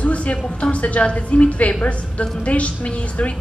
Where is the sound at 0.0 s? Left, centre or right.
Left.